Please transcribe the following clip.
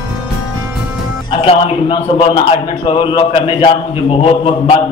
अस्सलाम वालेकुम, मैं हूं सबरना। आज मैं ट्रैवल व्लॉग करने जा रहा हूँ। मुझे बहुत वक्त बाद।